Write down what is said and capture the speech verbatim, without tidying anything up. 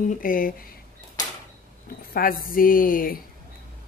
É, fazer...